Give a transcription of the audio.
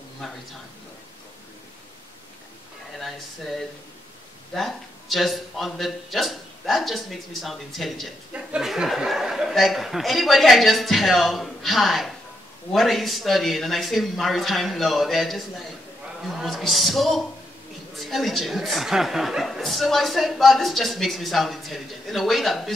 Maritime law. And I said, that just makes me sound intelligent. Like anybody I just tell, hi, what are you studying? And I say maritime law, they're just like, you must be so intelligent. So I said, but this just makes me sound intelligent in a way that